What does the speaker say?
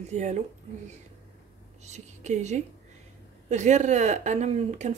ديالو شتي كي كيجي. غير أنا كان.